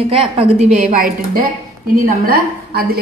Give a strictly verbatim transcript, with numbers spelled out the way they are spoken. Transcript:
ഒക്കെ പകുതി വേവായിട്ടുണ്ട്. ഇനി നമ്മൾ അതിൽ.